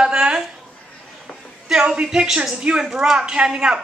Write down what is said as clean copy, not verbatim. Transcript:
Brother, there will be pictures of you and Barack handing out.